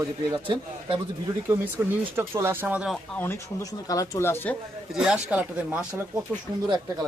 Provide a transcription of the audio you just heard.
পেয়ে যাচ্ছেন। তাই বলছি ভিডিওটি কেউ মিস করে, নিউ স্টক চলে আসছে আমাদের, অনেক সুন্দর সুন্দর কালার চলে আসছে। এই যে অ্যাশ কালারটা দেখেন, মার্শাল্লাহ কত সুন্দর একটা কালার।